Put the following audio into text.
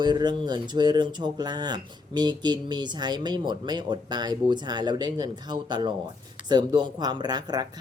วยเรื่องเงินช่วยเรื่องโชคลาภมีกินมีใช้ไม่หมดไม่อดตายบูชาแล้วได้เงินเข้าตลอด เสริมดวงความรักรัก